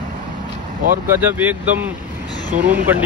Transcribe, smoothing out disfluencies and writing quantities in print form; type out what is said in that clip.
और गजब एकदम शोरूम कंडीशन।